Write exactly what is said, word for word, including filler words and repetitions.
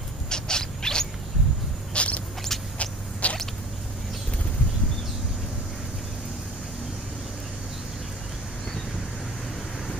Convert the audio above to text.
(no speech)